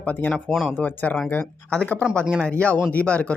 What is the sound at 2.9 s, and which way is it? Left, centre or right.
Speech, left.